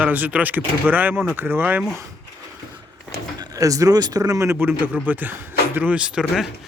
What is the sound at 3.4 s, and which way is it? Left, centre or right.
Speech, right.